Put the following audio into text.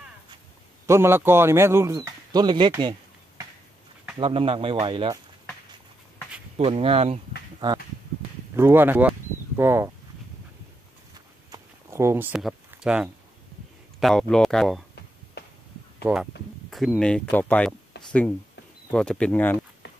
ต้นมะละกอนี่แม่ลูกต้นเล็กๆนี่ รับน้ำหนักไม่ไหวแล้ว ส่วนงาน รั้วนะรั้วก็ โครงสร้างครับสร้าง เตารอการ ก็ขึ้นในต่อไป ซึ่งก็จะเป็นงาน